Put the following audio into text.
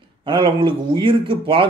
ஆனால் அவங்களுக்கு உயிருக்கு.